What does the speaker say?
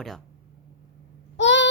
Oro.